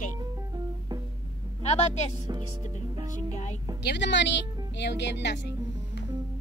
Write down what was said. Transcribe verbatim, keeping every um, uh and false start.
How about this, you stupid Russian guy? Give the money, and you'll give nothing.